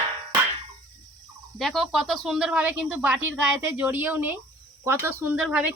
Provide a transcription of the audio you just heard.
দেখো কত সুন্দরভাবে কিন্তু বাটির গায়েতে জড়িয়েও নেই, কত সুন্দরভাবে।